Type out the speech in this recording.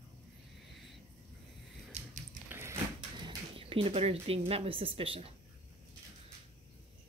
Peanut butter is being met with suspicion.